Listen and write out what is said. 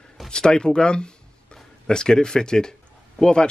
Staple gun, let's get it fitted. What I've